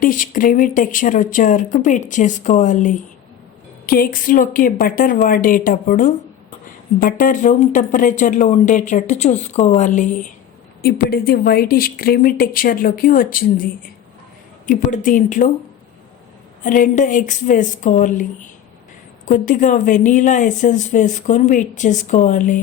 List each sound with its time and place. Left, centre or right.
0.0 s a woman's voice: left
14.7 s speech: left
16.6 s a woman's voice: left